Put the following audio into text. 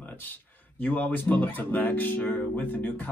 Much. You always pull up to lecture with a new